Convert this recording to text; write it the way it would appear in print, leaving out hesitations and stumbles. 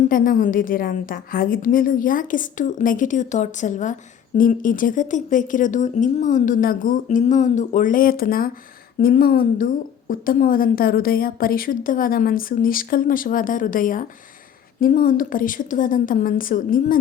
ಅನ್ನು ಹೊಂದಿದ್ದೀರಾ ಅಂತ. ಹಾಗಿದ್ಮೇಲೂ ಯಾಕಿಷ್ಟು ನೆಗೆಟಿವ್ ಥಾಟ್ಸ್ ಅಲ್ವಾ? ನಿಮ್ಮ ಈ ಜಗತ್ತಿಗೆ ಬೇಕಿರೋದು ನಿಮ್ಮ ಒಂದು ನಗು, ನಿಮ್ಮ ಒಂದು ಒಳ್ಳೆಯತನ, ನಿಮ್ಮ ಒಂದು ಉತ್ತಮವಾದಂಥ ಹೃದಯ, ಪರಿಶುದ್ಧವಾದ ಮನಸ್ಸು, ನಿಷ್ಕಲ್ಮಶವಾದ ಹೃದಯ, ನಿಮ್ಮ ಒಂದು ಪರಿಶುದ್ಧವಾದಂಥ ಮನಸ್ಸು, ನಿಮ್ಮ.